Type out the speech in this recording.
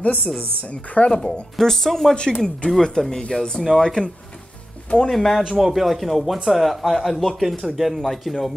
This is incredible. There's so much you can do with Amigas. You know, I can only imagine what it'll be like, you know, once I look into getting like, you know,